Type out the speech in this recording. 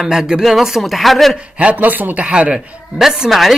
هتجيب لنا نص متحرر، هات نص متحرر بس معلش.